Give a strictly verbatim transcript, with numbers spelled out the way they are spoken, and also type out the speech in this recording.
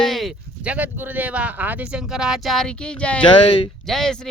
జగద్గురుదేవ ఆదిశంకరాచార్యకి జై. జై. జై శ్రీ.